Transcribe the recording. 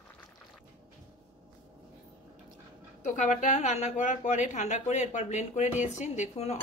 তো খাবারটা রান্না করার পরে ঠান্ডা করে এরপর ব্লেন্ড করে নিয়েছি। দেখুন।